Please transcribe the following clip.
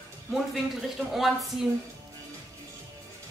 Mundwinkel Richtung Ohren ziehen.